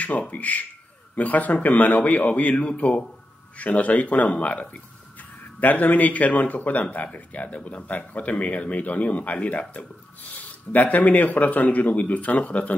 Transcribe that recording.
ماه پیش می‌خواستم که منابع آبی لوت رو شناسایی کنم و معرفی کنم. در زمینه کرمان که خودم تحقیق کرده بودم، تحقیقات میدانی و محلی رفته بود. در زمینه خراسان جنوبی، دوستان خراسان.